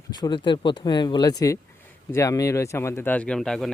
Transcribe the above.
শুরুতে প্রথমে বলেছি যে আমি রয়েছে আমাদের দাসগ্রাম ড্রাগন।